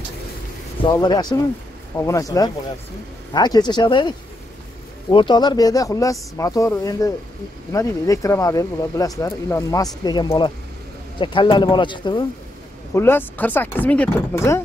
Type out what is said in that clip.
Sog'lar yaxshimi? Obunachilar. Ha, kecha shu edik. O'rtoqlar, bu yerda xullas motor endi nima deydi, elektromobil bular bilasizlar. Elon Musk degan bola, kallali bola chiqdi bu. Xullas 48 ming deb turibmiz, a?